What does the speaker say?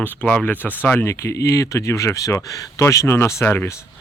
Сплавляться сальники, і тоді вже все. Точно на сервіс.